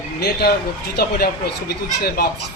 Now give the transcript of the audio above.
মেয়েটা জুতা পরে ছবি তুলছে বা।